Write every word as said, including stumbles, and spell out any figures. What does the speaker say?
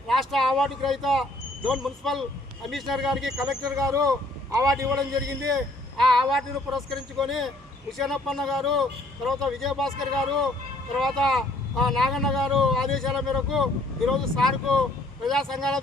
రాష్ట్ర అవార్డు గ్రహీత Dhone municipal commissioner గారికి కలెక్టర్ గారు అవార్డు ఇవ్వడం జరిగింది. ఆ అవార్డును పురస్కరించుకొని హుసేనప్పన్న గారు, తర్వాత విజయభాస్కర్ గారు, తర్వాత నాగన్న గారు ఆదేశాల మేరకు ఈరోజు సార్కు ప్రజా సంఘాల.